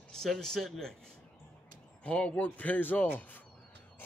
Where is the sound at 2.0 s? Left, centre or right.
Left.